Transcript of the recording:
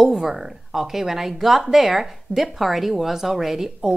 Over, ok? When I got there, the party was already